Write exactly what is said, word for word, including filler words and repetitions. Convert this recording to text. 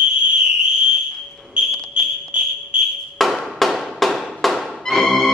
(no speech)